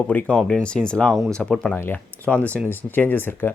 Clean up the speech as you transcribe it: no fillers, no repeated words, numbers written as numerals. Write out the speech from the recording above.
பிடிக்கும் அப்படின்னு சீன்ஸ்லாம் அவங்களுக்கு சப்போர்ட் பண்ணாங்க இல்லையா? ஸோ அந்த சேஞ்சஸ் இருக்குது.